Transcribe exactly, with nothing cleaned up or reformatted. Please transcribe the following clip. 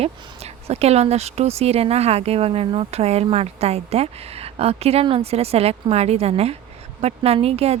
So ಕೆಲವೊಂದಷ್ಟು ಸೀರೆನ ಹಾಗೆ ಇವಾಗ ನಾನು ಟ್ರಯಲ್ ಮಾಡ್ತಾ ಇದ್ದೆ. ಕಿರಣ್ ಒಂದು ಸೀರೆ ಸೆಲೆಕ್ಟ್ ಮಾಡಿದ್ದಾನೆ, ಬಟ್ ನನಗೆ.